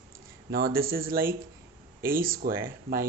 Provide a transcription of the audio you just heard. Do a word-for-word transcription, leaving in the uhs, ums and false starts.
Now this is like a square minus.